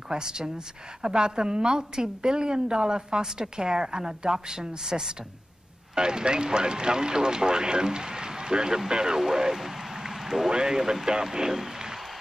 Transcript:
Questions about the multi-billion-dollar foster care and adoption system. I think when it comes to abortion, there's a better way, the way of adoption.